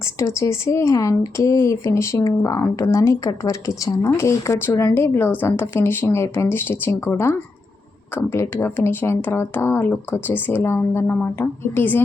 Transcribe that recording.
Next వచ్చేసి హ్యాండ్కి finishing బాగుంటుందని కట్ వర్క్ ఇచ్చాను. ఓకే, ఇక్కడ చూడండి, బ్లౌజ్ అంతా ఫినిషింగ్ అయిపోయింది. స్టిచ్చింగ్ కూడా కంప్లీట్గా ఫినిష్ అయిన తర్వాత లుక్ వచ్చేసి ఇలా ఉందన్నమాట. ఈ డిజైన్.